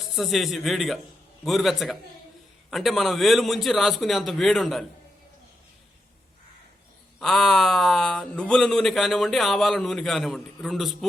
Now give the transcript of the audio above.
చేసి వేడిగా గోరువెచ్చగా, అంటే మనం వేలు ముంచి రాసుకునే అంత వేడి ఉండాలి. ఆ నువ్వుల నూనె కానివ్వండి, ఆవాల నూనె కానివ్వండి, 2 స్పూన్లు.